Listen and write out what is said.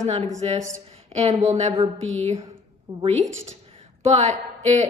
Not exist and will never be reached, but it